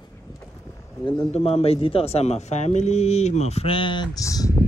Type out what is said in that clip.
Ang gandang tumambay dito kasama family, mga friends.